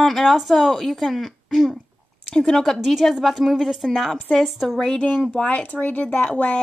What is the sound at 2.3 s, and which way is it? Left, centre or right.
Speech, centre.